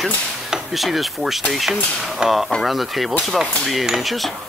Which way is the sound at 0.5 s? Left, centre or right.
Centre.